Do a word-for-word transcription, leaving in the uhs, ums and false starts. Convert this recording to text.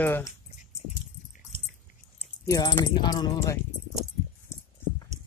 Uh, yeah, I mean, I don't know, like.